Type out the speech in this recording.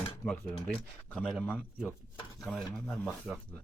Tutmak zorundayım. Kameraman yok. Kameramanlar masraflı.